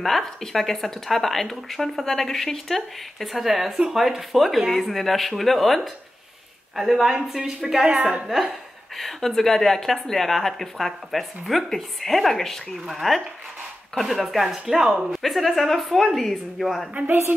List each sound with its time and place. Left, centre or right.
0.0 s speech: centre
6.8 s a woman's voice: centre
8.3 s speech: centre
8.9 s speech: centre
17.0 s a woman's voice: right